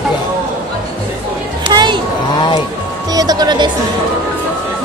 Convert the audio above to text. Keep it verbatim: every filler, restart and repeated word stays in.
はい。はい。というところですね。